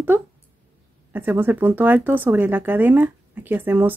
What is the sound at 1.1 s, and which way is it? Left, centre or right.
Speech, centre.